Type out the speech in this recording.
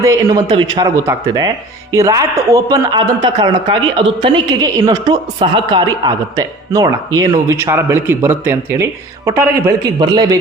ಎನ್ನುವಂಥ ವಿಚಾರ ಗೊತ್ತಾಗ್ತಿದೆ. ಈ ರ್ಯಾಟ್ ಓಪನ್ ಆದಂಥ ಕಾರಣಕ್ಕಾಗಿ ಅದು ತನಿಖೆಗೆ ಇನ್ನಷ್ಟು ಸಹಕಾರಿ ಆಗುತ್ತೆ. ನೋಡೋಣ ಏನು ವಿಚಾರ ಬೆಳಕಿಗೆ ಬರುತ್ತೆ ಅಂತ ಹೇಳಿ. ಒಟ್ಟಾರೆಯಾಗಿ ಬೆಳಕಿಗೆ ಬರಲೇಬೇಕು.